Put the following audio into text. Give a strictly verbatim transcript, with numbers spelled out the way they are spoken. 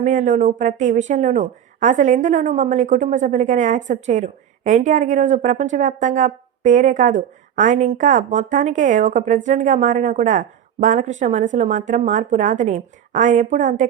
సమయంలోనూ, ప్రతి విషయంలోనూ, అసలు ఎందులోనూ మమ్మల్ని కుటుంబ సభ్యులుగానే యాక్సెప్ట్ చేయరు. ఎన్టీఆర్కి ఈరోజు ప్రపంచవ్యాప్తంగా పేరే కాదు, ఆయన ఇంకా మొత్తానికే ఒక ప్రెసిడెంట్గా మారినా కూడా బాలకృష్ణ మనసులో మాత్రం మార్పు రాదని, ఆయన ఎప్పుడు అంతే.